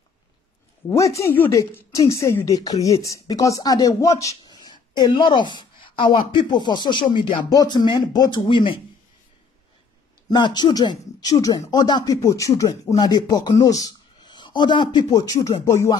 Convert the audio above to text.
Wetin you dey think say you dey create? Because I dey watch a lot of our people for social media, both men, both women. Na children, children, other people children, una dey poke nose. Other people children, but you are